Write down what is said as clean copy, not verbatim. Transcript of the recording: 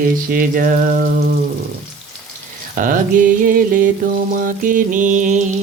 এসে যাও। আগে এলে তোমাকে নিয়ে।